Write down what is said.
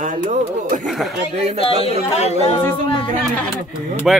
Loco. Sí son más grandes que los coyotes. Bueno.